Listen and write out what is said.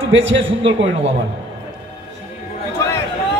বেছে সুন্দর করে নেবো আবার।